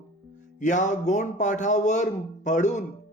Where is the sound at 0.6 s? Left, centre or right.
Left.